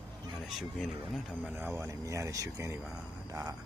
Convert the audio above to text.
မြင်ရတဲ့ရှုခင်းတွေပေါ့နော်ဒါမှန်တံတားပေါ်ကနေမြင်ရတဲ့ရှုခင်းတွေပါဒါ။